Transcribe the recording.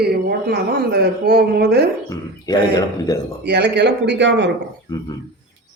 ஓட்டினா தான் அந்த போகும்போது இலைக்கெல்லாம் பிடிக்காதுங்க. இலைக்கெல்லாம் பிடிக்காம இருக்கும். ம்.